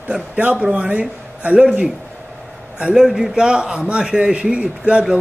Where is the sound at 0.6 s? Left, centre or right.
Centre.